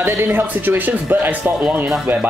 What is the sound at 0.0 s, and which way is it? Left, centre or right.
Speech, right.